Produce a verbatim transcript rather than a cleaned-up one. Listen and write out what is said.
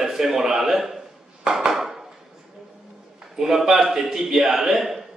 Femorale, una parte tibiale.